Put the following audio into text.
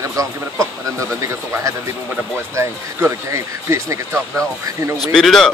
Never gonna give it a fuck about another nigga, so I had to leave him with a boy's thing. Go to game, bitch niggas talk no. You know. Speed it up.